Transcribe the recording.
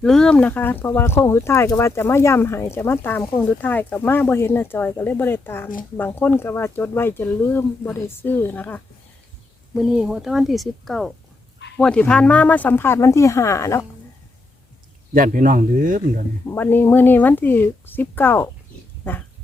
ลืมนะคะ เพราะว่าโค้งสุดท้ายก็ว่าจะมาย้ำให้จะมาตามโค้งสุดท้ายกับมาบ่เห็นนะจอยก็เลยบ่ได้ตาม บางคนก็ว่าจดไว้จะลืมบ่ได้ซื้อนะคะ มื้อนี้หัวตะวันที่19งวดที่ผ่านมามาสัมผัสวันที่5เนาะ ย่านพี่น้องลืมเดี๋ยวนี้ วันนี้มื้อนี้วันที่19นะ